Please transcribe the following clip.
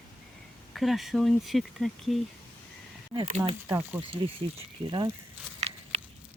Красунчик такий. Не знаю, так ось лисички. Раз.